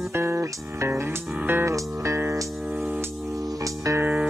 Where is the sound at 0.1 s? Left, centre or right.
Right.